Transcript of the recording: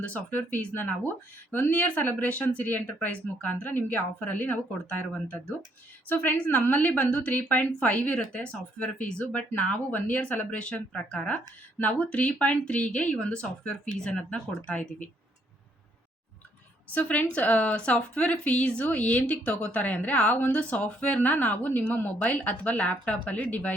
Software ಫೀಸ್ನ ನಾವು 1 year celebration ಸಿರಿ enterprise ಮುಖಾಂತರ ನಿಮಗೆ ಆಫರಲ್ಲಿ ನಾವು ಕೊಡ್ತಾ ಇರುವಂಥದ್ದು. ಸೊ ಫ್ರೆಂಡ್ಸ್, ನಮ್ಮಲ್ಲಿ ಬಂದು 3.5 ಇರುತ್ತೆ software fees. But ನಾವು 1 ಇಯರ್ ಸೆಲೆಬ್ರೇಷನ್ ಪ್ರಕಾರ ನಾವು 3.3ಗೆ ಈ ಒಂದು ಸಾಫ್ಟ್ವೇರ್ ಫೀಸ್ ಅನ್ನೋದನ್ನ ಕೊಡ್ತಾ ಇದ್ದೀವಿ. So friends, software fees ಏಂತಿಗೆ ತಗೋತಾರೆ ಅಂದರೆ, ಆ ಒಂದು ಸಾಫ್ಟ್ವೇರ್ನ ನಾವು ನಿಮ್ಮ ಮೊಬೈಲ್ ಅಥವಾ ಲ್ಯಾಪ್ಟಾಪಲ್ಲಿ ಡಿವೈಸ್.